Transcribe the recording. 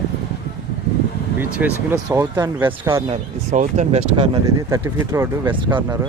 Beach ఫేసింగ్లో south and west corner. ఈ south and west corner ఇది 30 feet road west corner.